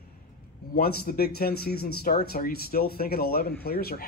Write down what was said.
Once the Big Ten season starts, are you still thinking 11 players, or